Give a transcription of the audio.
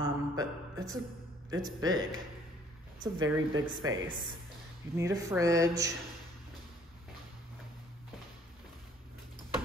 But it's big. It's a very big space. You need a fridge.